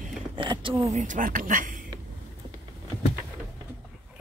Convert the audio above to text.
الطوموبيل تبارك الله.